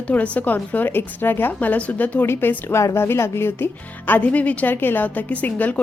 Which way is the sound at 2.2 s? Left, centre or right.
Left.